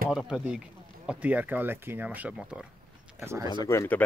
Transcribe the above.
Arra pedig a TRK a legkényelmesebb motor. Ez a helyzet. Olyan, mint a.